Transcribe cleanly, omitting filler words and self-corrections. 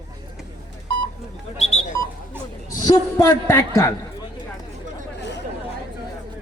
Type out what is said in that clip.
Super tackle.